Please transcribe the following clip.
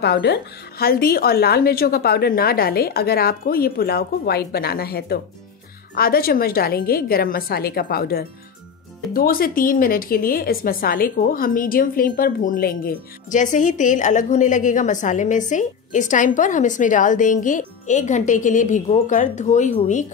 Powder. हल्दी और लाल मिर्चों का पाउडर ना डालें अगर आपको ये पुलाव को वाइट बनाना है तो। आधा चम्मच डालेंगे गरम मसाले का पाउडर। 2 से 3 मिनट के लिए इस मसाले को हम मीडियम फ्लेम पर भून लेंगे। जैसे ही तेल अलग होने लगेगा मसाले में से, इस टाइम पर हम इसमें डाल देंगे 1 घंटे के लिए भिगो कर धोई हुई।